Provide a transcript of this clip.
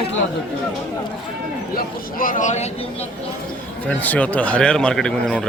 Friends, ಇವತ್ತು ಹರಿಹರ ಮಾರ್ಕೆಟಿಗೆ ಬಂದೆ ನೋಡ್ರಿ.